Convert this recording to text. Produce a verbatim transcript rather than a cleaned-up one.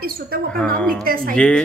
होता है वो अपना नाम लिखता है। ये।